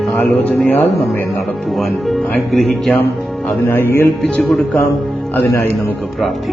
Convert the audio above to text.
ആലോചനയാൽ നമ്മെ നടത്തുവാൻ ആഗ്രഹിക്കാം. അതിനായി ഏൽപ്പിച്ചു കൊടുക്കാം. അതിനായി നമുക്ക് പ്രാർത്ഥിക്കാം.